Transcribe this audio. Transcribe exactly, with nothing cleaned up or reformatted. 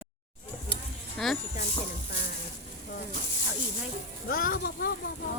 ฮะ สิตำใส่น้ำปลา เอาอีกไหม บ่บ่พอบ่พอ